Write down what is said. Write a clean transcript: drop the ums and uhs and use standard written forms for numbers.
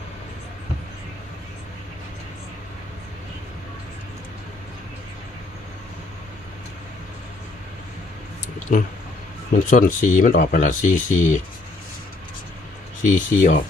มันส้นสีมันออกไปละ44 44ออก